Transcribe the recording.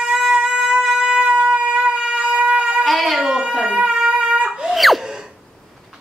Ela é louca.